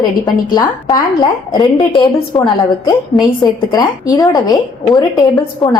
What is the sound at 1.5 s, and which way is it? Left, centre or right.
Speech, centre.